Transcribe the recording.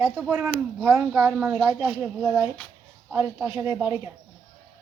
এত পরিমাণ ভয়ঙ্কর, মানে রাইতে আসলে বোঝা যায়। আর তার সাথে বাড়িটা।